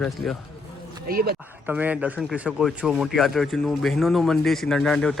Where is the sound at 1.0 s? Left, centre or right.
Right.